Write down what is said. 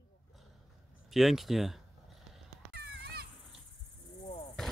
Pięknie.